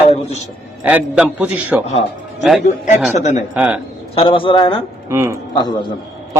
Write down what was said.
2500। একদম 2500। হ্যাঁ, যদি কেউ একসাথে নেয়। হ্যাঁ। 5,500 আয় না? 5,000 যান।